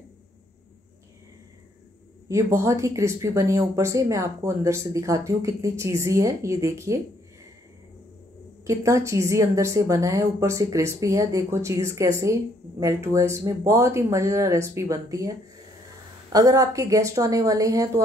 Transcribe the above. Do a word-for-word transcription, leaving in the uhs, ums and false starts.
ये बहुत ही क्रिस्पी बनी है ऊपर से। मैं आपको अंदर से दिखाती हूँ कितनी चीज़ी है। ये देखिए कितना चीज़ी अंदर से बना है, ऊपर से क्रिस्पी है। देखो चीज़ कैसे मेल्ट हुआ है इसमें। बहुत ही मज़ेदार रेसिपी बनती है। अगर आपके गेस्ट आने वाले हैं तो।